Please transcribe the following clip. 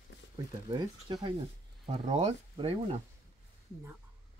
Uite, vezi ce fain e? Pe roz, vrei una? Nu.